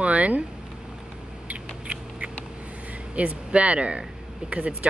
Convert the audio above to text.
One is better because it's